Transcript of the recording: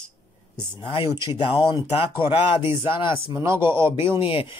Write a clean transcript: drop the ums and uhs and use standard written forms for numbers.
Znajući da on tako radi za nas mnogo obilnije.